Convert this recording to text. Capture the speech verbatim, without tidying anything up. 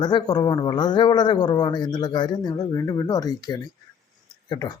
വളരെ കുറവാണ്, വളരെ വളരെ കുറവാണ് എന്നുള്ള കാര്യം നിങ്ങൾ വീണ്ടും വീണ്ടും അറിയിക്കുകയാണ് കേട്ടോ.